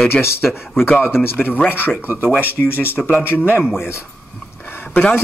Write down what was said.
Just regard them as a bit of rhetoric that the West uses to bludgeon them with. But I